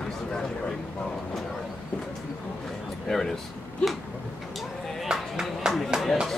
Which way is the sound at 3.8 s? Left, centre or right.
Left.